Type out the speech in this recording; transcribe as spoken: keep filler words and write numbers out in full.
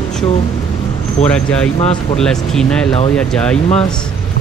Por allá hay más, por la esquina del lado de allá hay más.